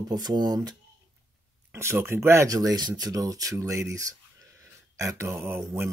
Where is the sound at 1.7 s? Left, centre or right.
Right.